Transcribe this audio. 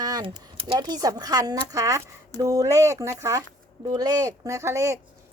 าน และที่สำคัญนะคะ ดูเลขนะคะ ดูเลขนะคะเลข